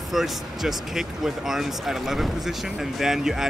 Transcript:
First, just kick with arms at 11 position, and then you add